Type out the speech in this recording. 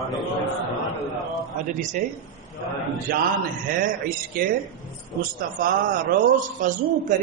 What did he say? Jaan hai ishq Mustafa roz fazoo.